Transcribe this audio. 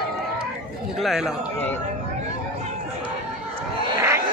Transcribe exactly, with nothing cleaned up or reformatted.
निकला है.